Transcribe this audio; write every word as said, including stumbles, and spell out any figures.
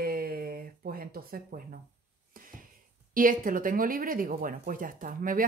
Pues entonces, pues no. Y este lo tengo libre y digo, bueno, pues ya está. Me voy a